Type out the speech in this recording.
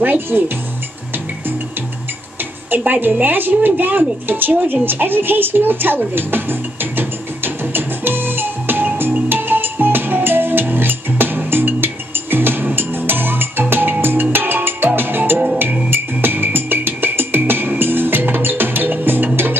Like you. And by the National Endowment for Children's Educational Television.